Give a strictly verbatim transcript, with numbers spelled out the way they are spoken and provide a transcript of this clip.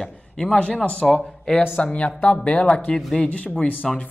Imagina só essa minha tabela aqui de distribuição de